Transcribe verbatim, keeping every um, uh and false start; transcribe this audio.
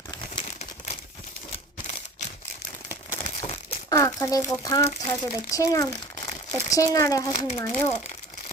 아, 그리고 방학 자주 며칠 날, 며칠 날에 하셨나요?